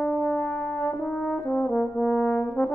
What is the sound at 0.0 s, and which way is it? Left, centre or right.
Brass instrument, centre.